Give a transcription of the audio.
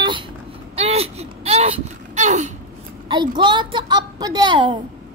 I got up there.